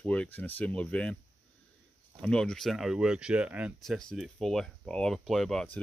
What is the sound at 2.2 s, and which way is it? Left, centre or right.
Speech, centre.